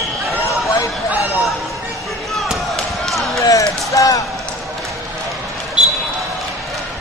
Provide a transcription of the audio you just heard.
I got white paddle. Two red, stop.